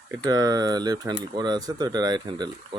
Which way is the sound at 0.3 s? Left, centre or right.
Centre.